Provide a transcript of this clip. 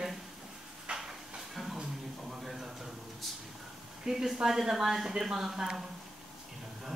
Как он мне помогает отработать свою карму? Kaip jis padeda man atidirbt mano karmą? Иногда.